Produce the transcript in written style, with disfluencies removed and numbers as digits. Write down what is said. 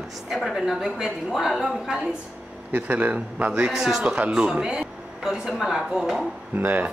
Έπρεπε να το έχω έτοιμο, αλλά ο Μιχάλης ήθελε να δείξει το χαλούμι. Το ρίσε μαλακό. Ναι.